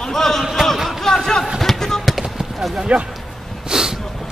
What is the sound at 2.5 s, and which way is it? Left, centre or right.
Speech, centre.